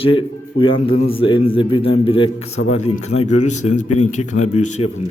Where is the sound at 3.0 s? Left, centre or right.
Left.